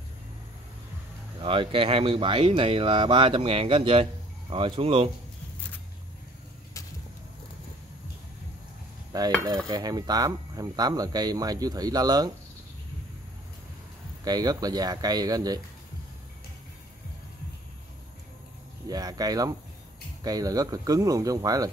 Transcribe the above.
Rồi cây 27 này là 300.000 các anh chị. Rồi xuống luôn. Đây là cây 28. 28 là cây mai chiếu thủy lá lớn. Cây rất là già cây rồi các anh chị. Già cây lắm. Cây là rất là cứng luôn chứ không phải là.